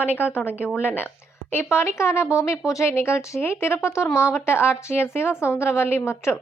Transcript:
பணிகள் தொடங்கியுள்ளன. இப்பணிக்கான பூமி பூஜை நிகழ்ச்சியை திருப்பத்தூர் மாவட்ட ஆட்சியர் சிவசவுந்தரவல்லி மற்றும்